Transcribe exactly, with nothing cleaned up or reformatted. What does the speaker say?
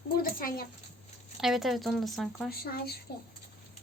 Burada sen yap. Evet evet onu da sen koy. Şuraya şuraya.